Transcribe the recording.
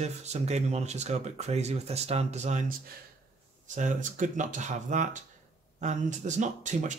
Some gaming monitors go a bit crazy with their stand designs, so it's good not to have that. And there's not too much